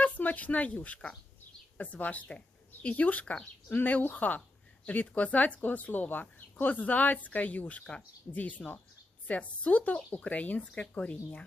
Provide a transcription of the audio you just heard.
Смачна юшка. Зважте, юшка не уха. Від козацького слова козацька юшка. Дійсно, це суто українське коріння.